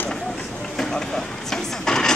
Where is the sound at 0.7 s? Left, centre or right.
Centre.